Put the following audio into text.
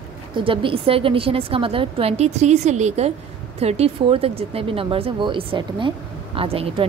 तो जब भी इस तरह कंडीशन है, इसका मतलब है 23 से लेकर 34 तक जितने भी नंबर्स हैं वो इस सेट में आ जाएंगे।